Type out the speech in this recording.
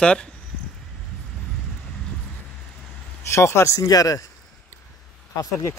Shohlar singari qasrga.